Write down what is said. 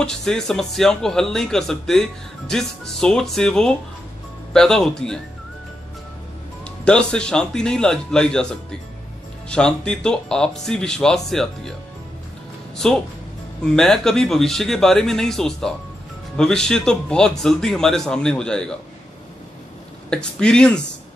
से समस्याओं को हल नहीं कर सकते जिस सोच से वो पैदा होती हैं। डर से शांति नहीं लाई जा सकती, शांति तो आपसी विश्वास से आती है। मैं कभी भविष्य के बारे में नहीं सोचता, भविष्य तो बहुत जल्दी हमारे सामने हो जाएगा। एक्सपीरियंस।